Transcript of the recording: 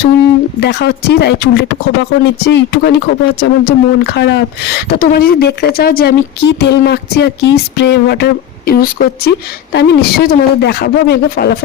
চুল দেখা হচ্ছে, তাই চুলটা একটু খোপা করে নিচ্ছি, একটুখানি খোপা হচ্ছে, আমার যে মন খারাপ। তো তোমরা যদি দেখতে চাও যে আমি কি তেল মাখছি আর কি spray water use করছি, তা আমি নিশ্চয়ই তোমাদের দেখাবো। আমি আগে ফলাফল।